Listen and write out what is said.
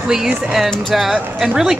Please, and really.